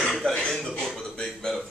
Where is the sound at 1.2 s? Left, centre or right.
Centre.